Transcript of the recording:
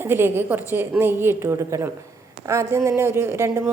അതിലേക്ക് കുറച്ച് നെയ്യ് ഇട്ട് കൊടുക്കണം. ആദ്യം തന്നെ ഒരു 2-3